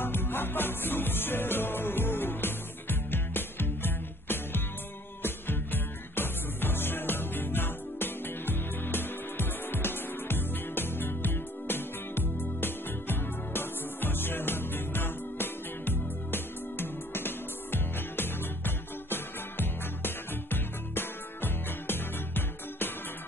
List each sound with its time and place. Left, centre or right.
0.0 s music: left